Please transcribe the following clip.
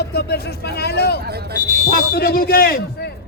Versus panalo. Back to the ball game.